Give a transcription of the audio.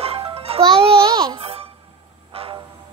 ¿Cuál es?